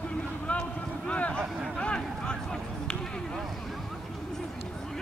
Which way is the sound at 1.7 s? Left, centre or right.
Centre.